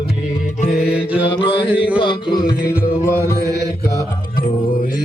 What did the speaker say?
నీ తేజ మహిమకు నిలువలేక.